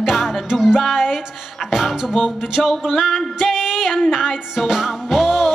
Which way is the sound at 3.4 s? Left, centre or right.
Centre.